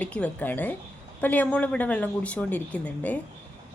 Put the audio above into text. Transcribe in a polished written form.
അടുക്കി വെക്കാണ്. അപ്പോൾ ലിയമോൾ ഇവിടെ വെള്ളം കുടിച്ചുകൊണ്ടിരിക്കുന്നുണ്ട്.